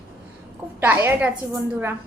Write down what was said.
খুব টায়ার্ড আছি বন্ধুরা।